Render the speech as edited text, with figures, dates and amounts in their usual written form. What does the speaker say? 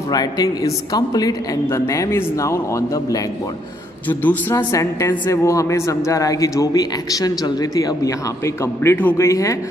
Writing is complete and the name is now on the blackboard. जो दूसरा sentence है वो हमें समझा रहा है कि जो भी एक्शन चल रही थी अब यहाँ पे कंप्लीट हो गई है।